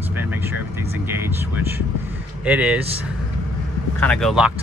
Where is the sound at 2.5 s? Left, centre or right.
Centre.